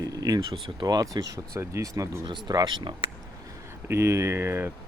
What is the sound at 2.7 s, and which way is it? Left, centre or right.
Speech, right.